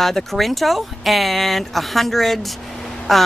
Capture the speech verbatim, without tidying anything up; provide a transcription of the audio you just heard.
Uh, the Corinto and a hundred.